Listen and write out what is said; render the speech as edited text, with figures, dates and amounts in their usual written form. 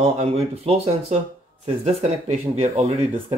Now I'm going to flow sensor, says disconnect patient. We are already disconnected.